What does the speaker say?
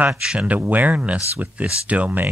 Touch and awareness with this domain.